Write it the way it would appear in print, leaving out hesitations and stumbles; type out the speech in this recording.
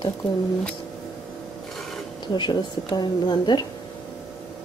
Такой он у нас. Тоже высыпаем в блендер.